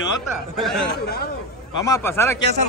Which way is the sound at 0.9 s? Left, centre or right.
Left.